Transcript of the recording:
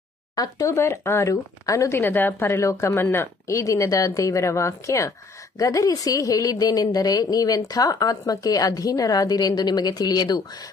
October 6, ಅನುದಿನದ ಪರಲೋಕ ಮನ್ನಾ. ಈ ದಿನದ ದೇವರ ವಾಕ್ಯ: ಗದರಿಸಿ ಹೇಳಿದ್ದೇನೆಂದರೆ, ನೀವೆಂಥ ಆತ್ಮಕ್ಕೆ ಅಧೀನರಾದಿರೆಂದು ನಿಮಗೆ ತಿಳಿಯದು.